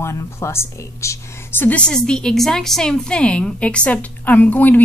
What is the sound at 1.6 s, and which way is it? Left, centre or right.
Speech, centre.